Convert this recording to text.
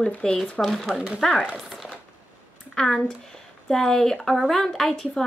All of these from Holland & Barrett, and they are around 85.